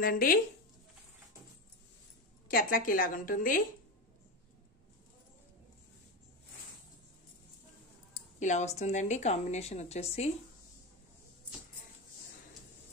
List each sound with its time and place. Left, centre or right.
0.0 s a woman's voice: left
2.4 s a woman's voice: left
8.1 s speech: left